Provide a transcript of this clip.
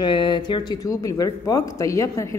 32 بال workbook. طيب، خلينا نحل.